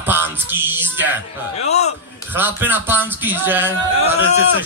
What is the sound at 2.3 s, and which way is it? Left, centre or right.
A man's voice, centre.